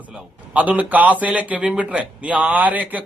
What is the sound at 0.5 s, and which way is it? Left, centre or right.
A man's voice, right.